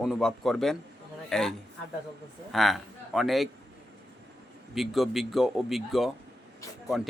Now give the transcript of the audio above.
অনুভব করবেন। এই হ্যাঁ, অনেক বিজ্ঞ বিজ্ঞ অভিজ্ঞ।